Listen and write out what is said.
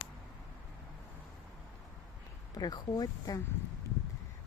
Приходьте.